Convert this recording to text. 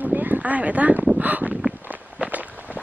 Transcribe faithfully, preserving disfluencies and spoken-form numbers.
Ai vậy ta?